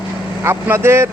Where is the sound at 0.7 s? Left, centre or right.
Right.